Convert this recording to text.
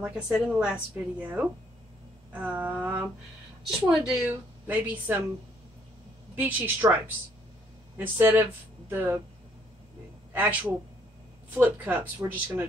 Like I said in the last video, I just want to do maybe some beachy stripes. Instead of the actual flip cups, we're just going to